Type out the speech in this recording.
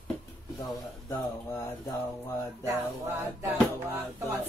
Dawa, dawa, dawa, dawa, dawa, dawa.